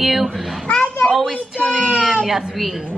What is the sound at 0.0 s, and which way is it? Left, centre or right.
Speech, centre.